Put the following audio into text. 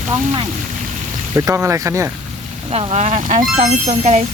กล้องใหม่ ไปกล้องอะไรคะเนี่ย บอกว่า Samsung Galaxy.